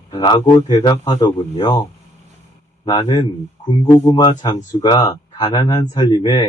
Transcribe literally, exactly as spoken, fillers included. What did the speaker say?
라고 대답하더군요. 나는 군고구마 장수가 가난한 살림에.